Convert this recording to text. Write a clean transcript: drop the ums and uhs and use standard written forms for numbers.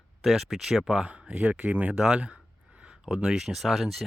Теж підщепа гіркий мигдаль, однорічні саджанці.